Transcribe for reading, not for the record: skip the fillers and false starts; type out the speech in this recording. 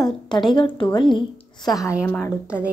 ತಡೆಗಟ್ಟುವಲ್ಲಿ ಸಹಾಯ ಮಾಡುತ್ತದೆ.